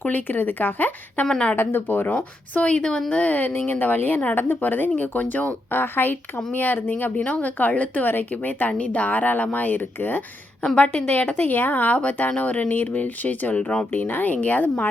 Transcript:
குளிக்கிறதுக்காக நம்ம நடந்து போகிறோம். ஸோ இது வந்து நீங்கள் இந்த வழியாக நடந்து போகிறதே நீங்கள் கொஞ்சம் ஹைட் கம்மியாக இருந்தீங்க அப்படின்னா உங்கள் கழுத்து வரைக்குமே தண்ணி தாராளமாக இருக்குது. பட் இந்த இடத்த ஏன் ஆபத்தான ஒரு நீர்வீழ்ச்சி சொல்கிறோம் அப்படின்னா, எங்கேயாவது மழை.